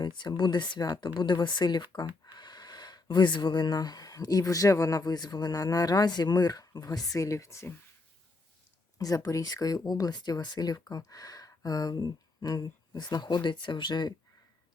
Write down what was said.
Буде свято, буде Василівка визволена. І вже вона визволена. Наразі мир в Василівці. Запорізької області Василівка знаходиться вже.